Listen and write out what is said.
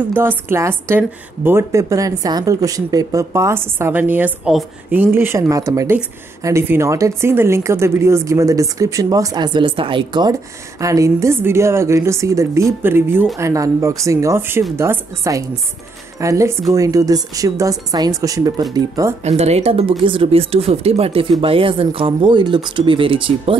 Shivdas Class 10 board paper and sample question paper past 7 years of English and Mathematics. And if you not yet seen, the link of the video is given in the description box as well as the iCard. And in this video we are going to see the deep review and unboxing of Shivdas Science. And let's go into this Shivdas Science question paper deeper. And the rate of the book is rupees 250, but if you buy as in combo, it looks to be very cheaper.